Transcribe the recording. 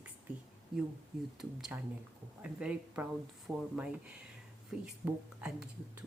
Yung YouTube channel ko. I'm very proud for my Facebook and YouTube.